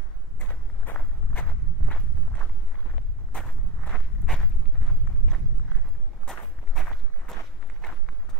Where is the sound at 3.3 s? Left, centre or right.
Centre.